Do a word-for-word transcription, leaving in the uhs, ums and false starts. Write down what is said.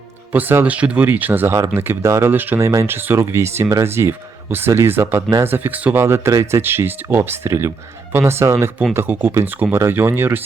По селищу Дворічна загарбники вдарили щонайменше сорок вісім разів. У селі Западне зафіксували тридцять шість обстрілів. По населених пунктах у Куп'янському районі.